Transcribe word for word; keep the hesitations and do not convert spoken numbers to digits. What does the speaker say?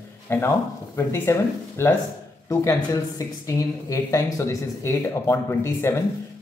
And now twenty-seven plus two cancels sixteen eight times. So this is eight upon twenty-seven.